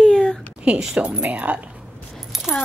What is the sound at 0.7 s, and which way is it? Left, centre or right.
Speech, centre.